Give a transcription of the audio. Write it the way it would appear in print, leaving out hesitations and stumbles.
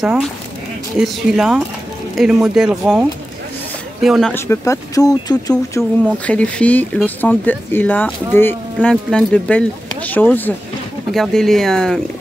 Ça et celui-là et le modèle rond. Et on a, je peux pas tout, tout, tout, tout vous montrer les filles. Le stand, il a des plein, plein de belles choses. Regardez les.